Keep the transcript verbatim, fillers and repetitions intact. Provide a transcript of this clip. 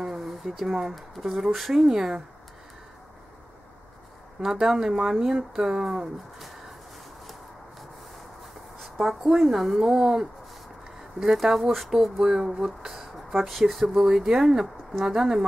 Видимо, разрушение. На данный момент спокойно, но для того, чтобы вот вообще все было идеально, на данный момент.